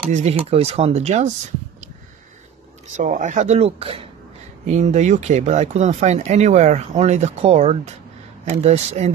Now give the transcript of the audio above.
This vehicle is Honda Jazz. So I had a look in the UK, but I couldn't find anywhere, only the cord and